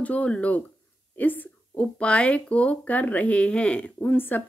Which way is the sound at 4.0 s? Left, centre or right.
Left.